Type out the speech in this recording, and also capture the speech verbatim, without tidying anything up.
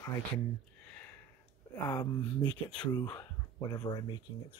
I can um, make it through whatever I'm making it through.